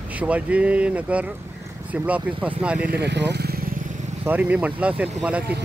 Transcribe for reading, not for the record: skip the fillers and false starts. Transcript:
शिवाजीनगर सिमला ऑफिसपासून आलेले metro. Sorry, मी म्हटलं असेल तुम्हाला की.